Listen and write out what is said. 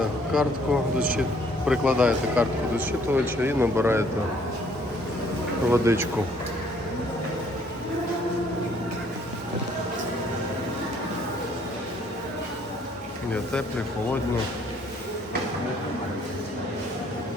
Картку прикладаєте картку до зчитувача і набираєте водичку. Є теплі, холодні.